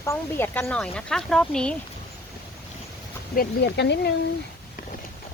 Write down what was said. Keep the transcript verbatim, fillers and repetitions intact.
ต้องเบียดกันหน่อยนะคะ รอบนี้ เบียดเบียดกันนิดนึง